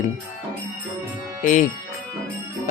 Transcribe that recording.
एक.